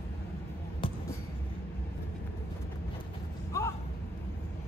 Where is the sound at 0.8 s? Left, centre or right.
Centre.